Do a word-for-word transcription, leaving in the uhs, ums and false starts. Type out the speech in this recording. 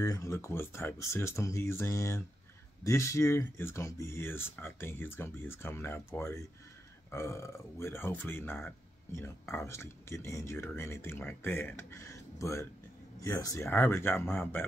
Look what type of system he's in. This year is gonna be his, I think he's gonna be his coming out party. Uh, with hopefully not, you know, obviously getting injured or anything like that. But yes, yeah, I already got my